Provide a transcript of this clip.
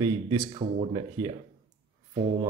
Be this coordinate here, 4,